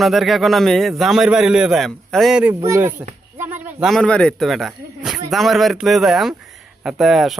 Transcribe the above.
আপনাদেরকে এখন আমি জামাইয়ের বাড়ি লয়ে যাই। আরে ভুল হয়েছে, জামার বাড়ি তো বেটা, জামাইয়ের বাড়ি লয়ে যাই। তা।